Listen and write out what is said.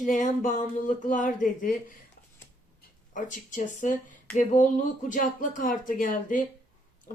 Bağımlılıklar dedi açıkçası ve bolluğu kucakla kartı geldi.